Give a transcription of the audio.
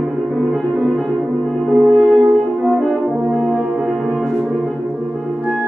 (no speech)